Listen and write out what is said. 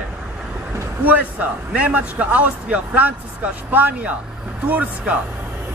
USA, Nemačka, Austrija, Francuska, Španija, Turska.